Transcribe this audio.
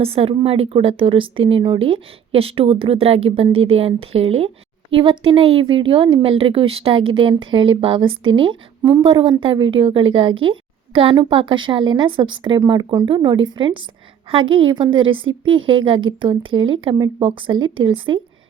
Serve ಮಾಡಿ ಕೂಡ ತೋರಿಸ್ತೀನಿ ನೋಡಿ, ಎಷ್ಟು ಉದ್ರುದ್ರಾಗಿ ಬಂದಿದೆ ಅಂತ ಹೇಳಿ. ಇವತ್ತಿನ ಈ ವಿಡಿಯೋ ನಿಮ್ಮೆಲ್ರಿಗೂ ಇಷ್ಟ ಆಗಿದೆ ಅಂತ ಹೇಳಿ ಭಾವಿಸ್ತೀನಿ. ಮುಂಬರುವಂಥ ವಿಡಿಯೋಗಳಿಗಾಗಿ ಗಾನು ಪಾಕಶಾಲೆನ ಸಬ್ಸ್ಕ್ರೈಬ್ ಮಾಡಿಕೊಂಡು ನೋಡಿ ಫ್ರೆಂಡ್ಸ್. ಹಾಗೆ ಈ ಒಂದು ರೆಸಿಪಿ ಹೇಗಾಗಿತ್ತು ಅಂತ ಹೇಳಿ ಕಮೆಂಟ್ ಬಾಕ್ಸಲ್ಲಿ ತಿಳಿಸಿ.